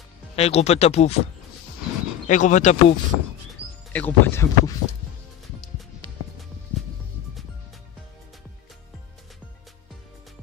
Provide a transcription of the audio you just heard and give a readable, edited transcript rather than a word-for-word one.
Eh gros patapouf. Eh gros patapouf. Eh gros patapouf.